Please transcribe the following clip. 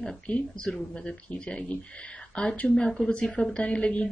आपकी ज़रूर मदद की जाएगी। आज जो मैं आपको वजीफ़ा बताने लगी।